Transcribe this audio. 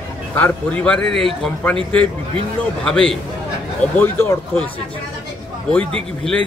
তার পরিবারের এই কোম্পানিতে বিভিন্নভাবে অবৈধ অর্থ এসেছে। বৈদিক ভিলেজ।